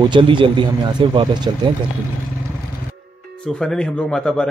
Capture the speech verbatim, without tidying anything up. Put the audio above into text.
जल्दी जल्दी हम यहाँ से वापस चलते हैं घर के लिए। सो फाइनली हम लोग माता बारह।